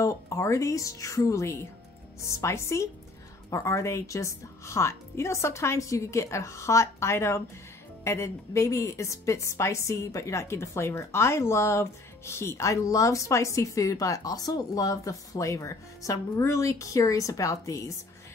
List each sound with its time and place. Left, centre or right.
0.0 s a woman's voice: left